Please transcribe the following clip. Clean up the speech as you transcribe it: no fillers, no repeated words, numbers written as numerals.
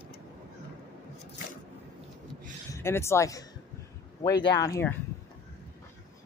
And it's like way down here.